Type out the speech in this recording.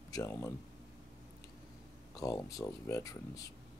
Gentlemen call themselves veterans.